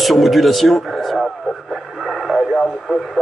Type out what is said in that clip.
Surmodulation.